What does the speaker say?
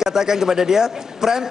Katakan kepada dia, Prem.